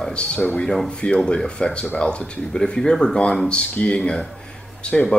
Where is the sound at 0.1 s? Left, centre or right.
Centre.